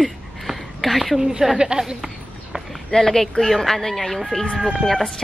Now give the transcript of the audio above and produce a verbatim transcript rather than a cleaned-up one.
Gasyong siya. Lalagay ko yung ano niya, yung Facebook niya, tapos.